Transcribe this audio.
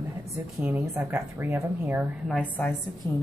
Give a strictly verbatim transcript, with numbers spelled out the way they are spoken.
Zucchinis, I've got three of them here, nice size zucchini.